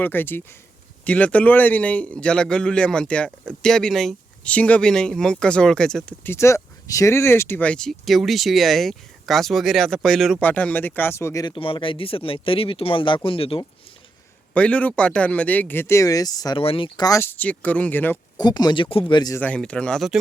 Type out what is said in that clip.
ओळखायची? तिला तर लोळ्या बी नाही, ज्याला गलुल्या म्हणत्या त्या बी नाही, शिंग बी नाही, मग कसं ओळखायचं? तर तिचं शरीर यष्टी पाहायची, केवढी शिळी आहे. कास वगैरे आता पहिलरू पाठांमध्ये कास वगैरे तुम्हाला काही दिसत नाही, तरी बी तुम्हाला दाखवून देतो. पहिलरू पाठांमध्ये घेते वेळेस सर्वांनी कास चेक करून घेणं खूप म्हणजे खूप गरजेचं आहे मित्रांनो. आता तुम्ही.